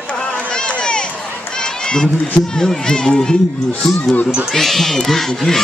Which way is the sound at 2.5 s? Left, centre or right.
Centre.